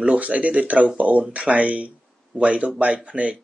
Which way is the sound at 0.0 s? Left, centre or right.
Right.